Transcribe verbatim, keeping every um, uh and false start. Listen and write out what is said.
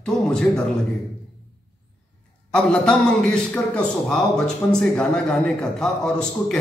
तो मुझे डर लगेगा। अब लता मंगेशकर का स्वभाव बचपन से गाना गाने का था और उसको कह।